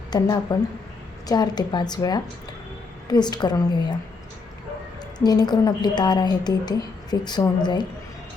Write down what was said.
त्यांना आपण 4 ते 5 वेळा ट्विस्ट करून घेऊया, जेणेकरून आपली तार आहे ती इथे फिक्स होऊन जाईल.